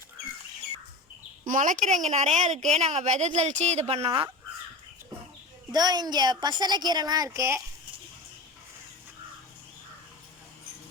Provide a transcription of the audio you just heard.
முளைக்கீரை இங்கே நிறையா இருக்குது. நாங்கள் விதை தெளித்து இது பண்ணோம். இதோ இங்கே பசலைக்கீரைலாம் இருக்குது.